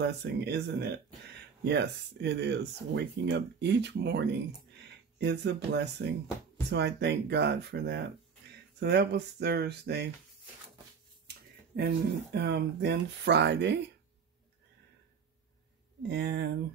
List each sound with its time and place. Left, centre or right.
0.0 s speech: right
11.7 s speech: right
16.0 s speech: right